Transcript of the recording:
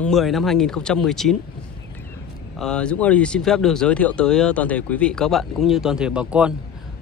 10 năm 2019. Dũng Audi xin phép được giới thiệu tới toàn thể quý vị các bạn cũng như toàn thể bà con.